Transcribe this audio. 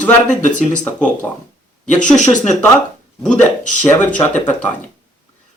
Підтвердить доцільність такого плану. Якщо щось не так, буде ще вивчати питання.